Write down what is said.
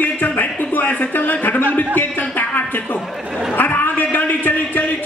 तेज चल भाई, तू तो ऐसे चल रहा है, खटमल भी तेज चलता है आपसे तो। अब आगे गाड़ी चली चली।